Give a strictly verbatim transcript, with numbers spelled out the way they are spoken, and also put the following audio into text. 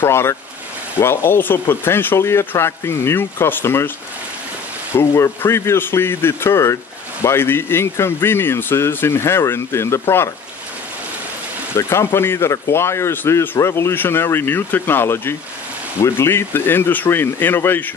Product while also potentially attracting new customers who were previously deterred by the inconveniences inherent in the product. The company that acquires this revolutionary new technology would lead the industry in innovation.